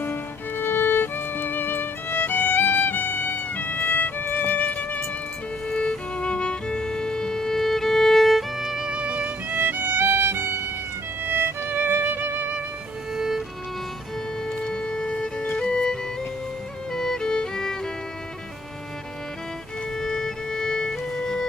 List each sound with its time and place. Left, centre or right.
0.0 s music: left
5.7 s violin: centre; by 9.6 s right
9.6 s music: right
13.1 s music: centre
14.5 s music: centre
20.0 s music: centre